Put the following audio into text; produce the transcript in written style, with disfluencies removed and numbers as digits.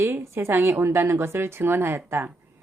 세상에 온다는 것을 증언하였다.